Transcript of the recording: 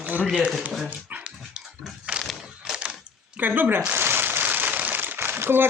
Рулети покажи. Так, добре. Кола.